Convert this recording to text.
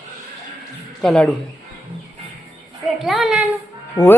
કા લાડુ હે? રોટલા નાનું. હોવે.